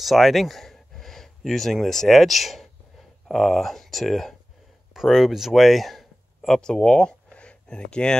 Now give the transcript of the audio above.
Siding, using this edge to probe his way up the wall. And again,